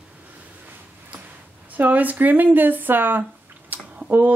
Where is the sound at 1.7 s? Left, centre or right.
Right.